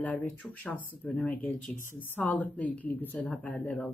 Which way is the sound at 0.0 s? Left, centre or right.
Left.